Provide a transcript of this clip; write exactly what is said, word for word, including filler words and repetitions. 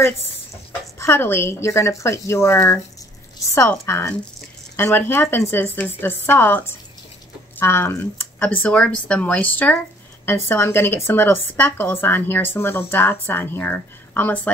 It's puddly, you're gonna put your salt on. And what happens is, is the salt um, absorbs the moisture. And so I'm gonna get some little speckles on here, some little dots on here, almost like